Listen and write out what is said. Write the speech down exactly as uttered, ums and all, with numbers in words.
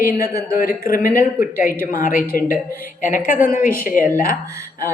ചെയ്യുന്നത് എന്തോ ഒരു ക്രിമിനൽ കുറ്റമായിട്ട് മാറിയിട്ടുണ്ട്. എനിക്കതൊന്നും വിഷയമല്ല.